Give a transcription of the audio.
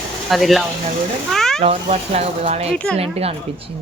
అది ఇలా ఉన్నా కూడా ఫ్లవర్ పాట్స్ లాగా చాలా ఎక్సలెంట్గా అనిపించింది.